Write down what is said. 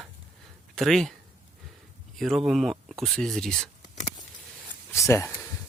Три. І робимо косий зріз. Все.